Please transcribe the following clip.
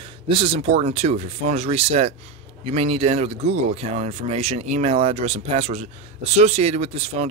This is important too. If your phone is reset, you may need to enter the Google account information, email address, and passwords associated with this phone.